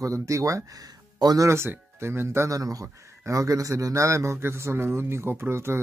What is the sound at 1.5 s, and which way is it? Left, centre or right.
A man's voice, right.